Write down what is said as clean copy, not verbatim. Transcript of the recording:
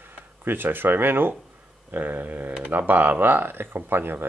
Qui c'è i suoi menu, la barra e compagnia.